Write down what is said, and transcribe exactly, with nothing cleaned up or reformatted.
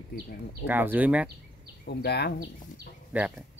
Cao dưới mét. Ôm đá. Đẹp đấy.